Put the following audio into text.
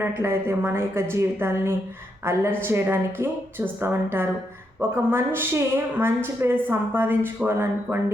అట్లయితే మన యొక్క జీవితాల్ని అల్లరి చేయడానికి చూస్తూ ఉంటారు. ఒక మనిషి మంచి పేరు సంపాదించుకోవాలనుకోండి.